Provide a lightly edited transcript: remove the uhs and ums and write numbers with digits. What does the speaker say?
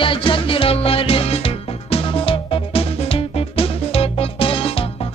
Liraları.